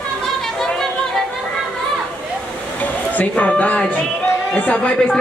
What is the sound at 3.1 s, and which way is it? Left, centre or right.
Speech, centre.